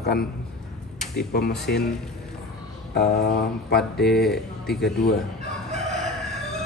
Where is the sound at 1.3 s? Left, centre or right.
Left.